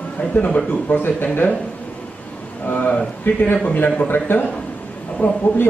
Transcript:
Item number 2, proses tender, kriteria pemilihan kontraktor, அப்புறம் public.